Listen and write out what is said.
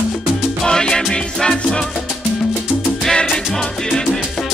Oye mi saxo, qué ritmo tiene.